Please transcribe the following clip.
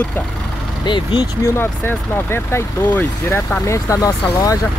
B20 1992, diretamente da nossa loja.